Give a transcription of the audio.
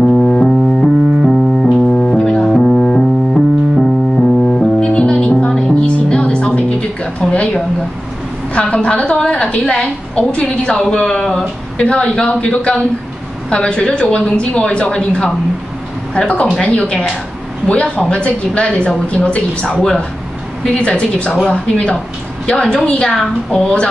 見唔見到啊？呢啲咧練翻嚟，以前咧我隻手肥嘟嘟嘅，同你一樣嘅。彈琴彈得多咧，嗱幾靚，我好中意呢啲手噶。你睇下而家幾多斤，係咪？除咗做運動之外，就係練琴。係啦，不過唔緊要嘅，每一行嘅職業咧，你就會見到職業手噶啦。呢啲就係職業手啦，知唔知道？有人中意㗎，我就。